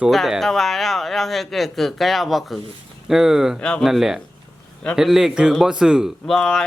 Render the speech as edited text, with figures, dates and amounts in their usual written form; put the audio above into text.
แดด ก็ว่าเราเฮ็ดเลขคือก็เราบ่คือ เออ นั่นแหละ เฮ็ดเลขถืกบ่ซื้อ บ่